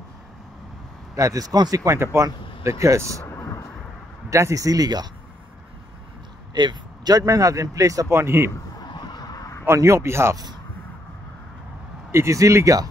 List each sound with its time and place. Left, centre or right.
1.1 s speech: right
2.2 s speech: right
3.3 s thunder: left
4.3 s speech: right
6.5 s speech: right
8.1 s speech: right
8.8 s a sound: left
9.7 s speech: right
10.3 s speech: right
12.1 s speech: right